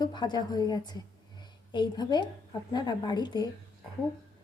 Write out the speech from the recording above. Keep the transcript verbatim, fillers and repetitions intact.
ভাজা হয়ে গেছে। এইভাবে আপনারা বাড়িতে খুব।